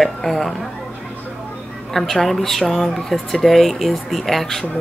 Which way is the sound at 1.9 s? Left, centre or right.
Centre.